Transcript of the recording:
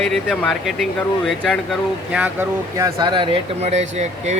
કઈ રીતે માર્કેટિંગ કરવું, વેચાણ કરવું, ક્યાં કરવું, ક્યાં સારા રેટ મળે છે, કેવી.